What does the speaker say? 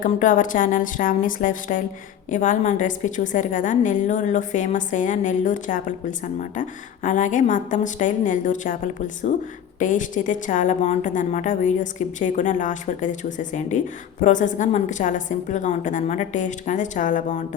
Welcome to our channel Sravani's lifestyle. ఇవాళ మన recipe చూశారు కదా, నెల్లూరులో ఫేమస్ అయిన నెల్లూరు చేపల పులుసు అనమాట. అలాగే మా అత్తమ్మ స్టైల్ నెల్లూరు చేపల పులుసు టేస్ట్ అయితే చాలా బాగుంటుంది అనమాట. వీడియో స్కిప్ చేయకుండా లాస్ట్ వరకు అయితే చూసేసేయండి. ప్రాసెస్ కానీ మనకి చాలా సింపుల్గా ఉంటుంది అనమాట. టేస్ట్ కానీ చాలా బాగుంటుంది.